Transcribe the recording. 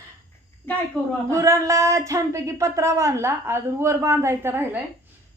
काय करू आता? गुरांना छानपैकी पत्रा बांधला, अजून वर बांधायचा राहिलाय.